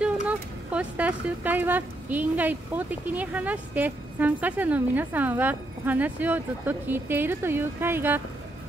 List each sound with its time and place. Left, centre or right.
0.0 s speech: centre